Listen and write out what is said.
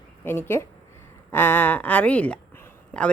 എനിക്ക് അറിയില്ല.